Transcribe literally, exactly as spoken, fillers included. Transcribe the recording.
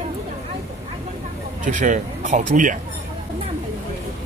这是烤猪眼。